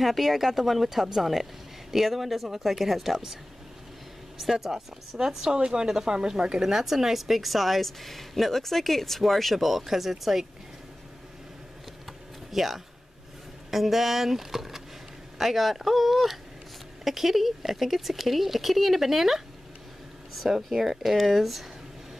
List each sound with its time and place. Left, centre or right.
0.0 s a woman's voice: centre
4.4 s a woman's voice: centre
12.1 s computer keyboard: centre
13.7 s a woman's voice: centre